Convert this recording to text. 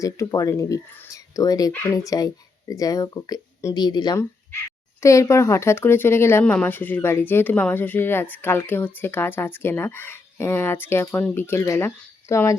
একটু পরে নিবি, তো এর এক্ষুনি চাই। তো যাই হোক, ওকে দিয়ে দিলাম। তো এরপর হঠাৎ করে চলে গেলাম মামা শ্বশুর বাড়ি। যেহেতু মামা শ্বশুরের আজ কালকে হচ্ছে কাজ, আজকে না, আজকে এখন বিকেলবেলা। তো আমার।